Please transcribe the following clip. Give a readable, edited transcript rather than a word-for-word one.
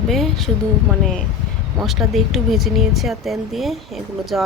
শুধু মানে মশলা দিয়ে একটু ভেজে নিয়েছি আর তেল দিয়ে এগুলো।